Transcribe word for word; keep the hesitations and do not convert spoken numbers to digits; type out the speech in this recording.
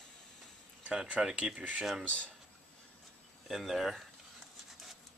Kind of try to keep your shims in there.